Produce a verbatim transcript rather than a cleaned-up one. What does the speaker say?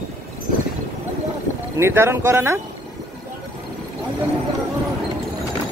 নির্ধারণ করা না?